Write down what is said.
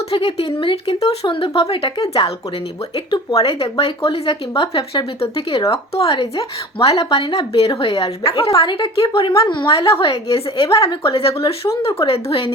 থেকে 3 মিনিট কিন্তু সুন্দরভাবে এটাকে জাল করে নিব। একটু পরে দেখবা এই কলিজা কিংবা ফ্যাপসার ভিতর থেকে রক্ত আর এই যে ময়লা পানি না বের হয়ে আসবে। এখন পানিটা কি পরিমাণ ময়লা হয়ে গিয়েছে। এবার আমি কলিজাগুলো সুন্দর করে ধুয়ে।